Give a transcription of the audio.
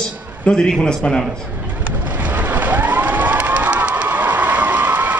Nos dirija unas palabras.